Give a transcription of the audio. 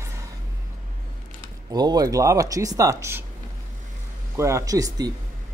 Ovo je glava čistač koja čisti.